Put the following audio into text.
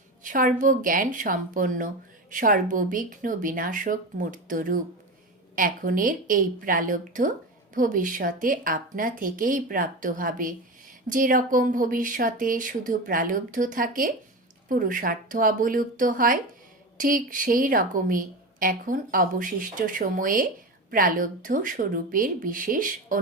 সর্বজ্ঞান সম্পন্ন, সর্ববিঘ্ন বিনাশক মূর্তরূপ। এখনের এই প্রালব্ধ ভবিষ্যতে আপনা থেকেই প্রাপ্ত হবে। যেরকম ভবিষ্যতে শুধু প্রালব্ধ থাকে, পুরুষার্থ অবলুপ্ত হয়, ঠিক সেই রকমই এখন অবশিষ্ট সময়ে প্রালব্ধ স্বরূপের বিশেষ।